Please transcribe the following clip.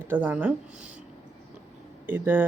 എടുത്തതാണ്. ഇത്.